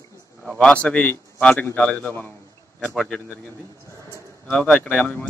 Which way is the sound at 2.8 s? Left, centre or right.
Centre.